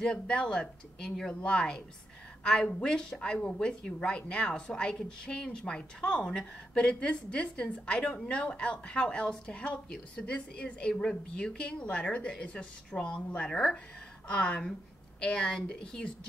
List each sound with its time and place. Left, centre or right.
0.0 s a woman's voice: centre